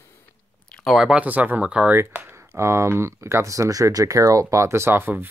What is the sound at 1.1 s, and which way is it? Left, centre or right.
Speech, centre.